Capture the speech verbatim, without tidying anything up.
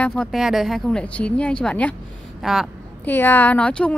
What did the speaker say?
Forte đời hai không không chín nhé anh chị bạn nhé. Đó. Thì à, nói chung.